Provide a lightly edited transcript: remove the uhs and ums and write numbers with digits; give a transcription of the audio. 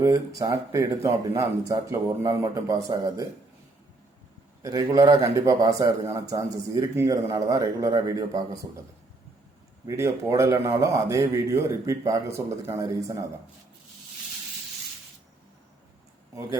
Chart எடுத்தோம் அப்படின்னா அந்த சார்ட்டில் ஒரு நாள் மட்டும் பாஸ் ஆகாது, ரெகுலராக கண்டிப்பாக பாஸ் ஆகிறதுக்கான சான்சஸ் இருக்குங்கிறதுனால தான் ரெகுலராக வீடியோ பார்க்க சொல்கிறது. வீடியோ போடலைனாலும் அதே வீடியோ ரிப்பீட் பார்க்க சொல்கிறதுக்கான ரீசன் அதான். ஓகே.